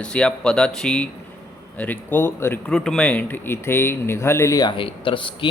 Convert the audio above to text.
या पदाची रिक्रुटमेंट इथे निघालेली आहे. तर स्कीम.